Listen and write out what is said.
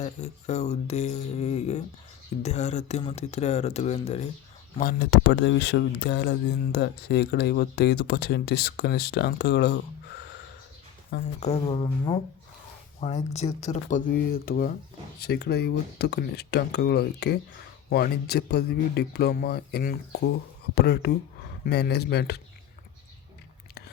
ಸಹಾಯಕ ಹುದ್ದೆಗಳಿಗೆ ವಿದ್ಯಾರ್ಹತೆ ಮತ್ತು ಇತರೆ ಅರ್ಹತೆಗಳೆಂದರೆ, ಮಾನ್ಯತೆ ಪಡೆದ ವಿಶ್ವವಿದ್ಯಾಲಯದಿಂದ 55% ಕನಿಷ್ಠ ಅಂಕಗಳನ್ನು ವಾಣಿಜ್ಯೇತರ ಪದವಿ ಅಥವಾ 50% ಕನಿಷ್ಠ ಅಂಕಗಳೊಂದಿಗೆ ವಾಣಿಜ್ಯ ಪದವಿ, diploma in cooperative management.